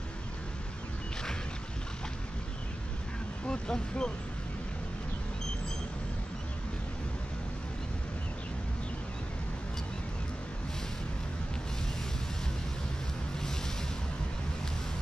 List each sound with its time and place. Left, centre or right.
3.4 s speech: centre